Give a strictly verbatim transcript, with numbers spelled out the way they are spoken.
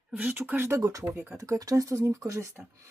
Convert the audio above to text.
W życiu każdego człowieka, tylko jak często z nim korzysta.